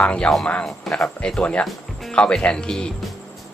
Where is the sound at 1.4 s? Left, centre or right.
Centre.